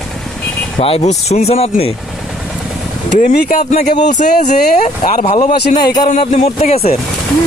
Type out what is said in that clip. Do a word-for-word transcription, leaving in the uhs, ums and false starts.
ভাই বুঝ শুনছেন আপনি? প্রেমিকা আপনাকে বলছে যে আর ভালোবাসি না, এই কারণে আপনি মরতে গেছেন।